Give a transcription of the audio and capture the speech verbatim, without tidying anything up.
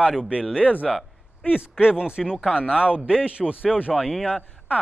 Beleza? Inscrevam-se no canal, deixe o seu joinha.